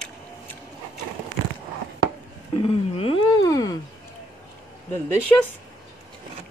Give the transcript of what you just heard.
Delicious.